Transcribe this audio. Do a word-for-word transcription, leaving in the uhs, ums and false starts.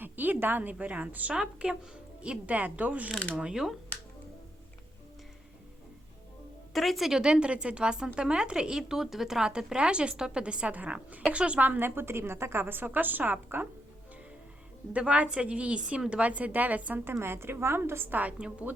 І даний варіант шапки іде довжиною тридцять один — тридцять два сантиметри, і тут витрати пряжі сто п'ятдесят грам. Якщо ж вам не потрібна така висока шапка, двадцять вісім — двадцять дев'ять сантиметрів, вам достатньо буде.